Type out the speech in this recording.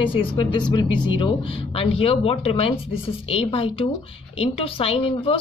A square, this will be 0, and here what remains, this is a by 2 into sine inverse.